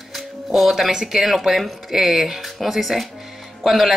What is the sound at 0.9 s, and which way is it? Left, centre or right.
Speech, centre.